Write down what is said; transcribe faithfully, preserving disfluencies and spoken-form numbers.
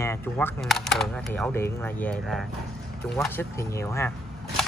Trung Quốc nha, thường thì ổ điện là về là Trung Quốc sức thì nhiều ha.